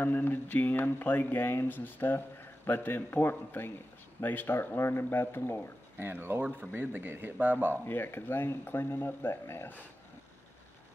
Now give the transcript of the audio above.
In the gym, play games and stuff. But the important thing is they start learning about the Lord. And Lord forbid they get hit by a ball. Yeah, 'cause I ain't cleaning up that mess.